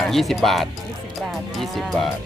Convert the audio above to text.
20 บาท 20 บาท 20 บาท